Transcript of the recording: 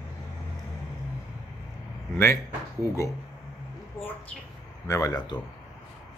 Ne, Hugo. Ne valja to.